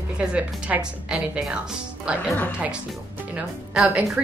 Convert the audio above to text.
Because it protects anything else. Like, it protects you, you know? And